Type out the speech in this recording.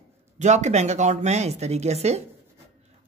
जो आपके bank account में है इस तरीके से।